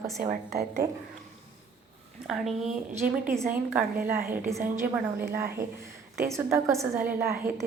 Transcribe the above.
कसे वाटत आहेत ते. आणि जे मी डिझाईन काढलेलं आहे, डिझाईन जे बनवलेलं आहे ते सुद्धा कसं झालेलं आहे ते.